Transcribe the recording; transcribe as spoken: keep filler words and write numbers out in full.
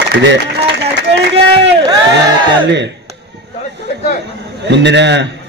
ಇದೇ ಇದೇ ರೀತಿಯಲ್ಲಿ ಮುಂದಿನ.